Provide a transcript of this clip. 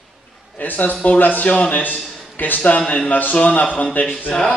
Esas poblaciones que están en la zona fronteriza.